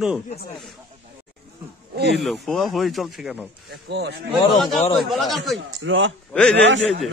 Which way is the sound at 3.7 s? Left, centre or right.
Right.